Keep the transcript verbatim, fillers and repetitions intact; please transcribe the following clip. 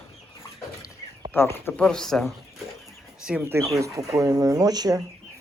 Так, тепер все. Всім тихої, спокійної ночі.